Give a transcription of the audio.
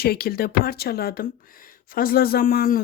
Şekilde parçaladım. Fazla zamanı